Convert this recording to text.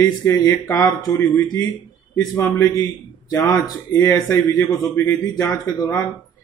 के एक कार चोरी हुई थी। इस मामले की जांच एएसआई विजय को सौंपी गई थी। जांच के दौरान।